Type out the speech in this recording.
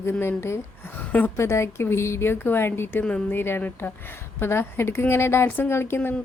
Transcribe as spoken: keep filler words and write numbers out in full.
ുന്നുണ്ട്. അപ്പോൾ ഇതാക്കി വീഡിയോക്ക് വേണ്ടിയിട്ട് നിന്നിരാണ് കേട്ടോ. അപ്പോൾ ഇതാ ഇടയ്ക്ക് ഇങ്ങനെ ഡാൻസും കളിക്കുന്നുണ്ട്.